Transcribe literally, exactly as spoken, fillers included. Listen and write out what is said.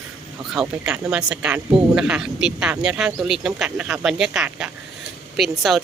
เขาเขาไปกราบนมัสการปู่นะคะ ติดตามแนวทางตัวเลขน้ำกันนะคะ บรรยากาศก็ เป็นเสาร์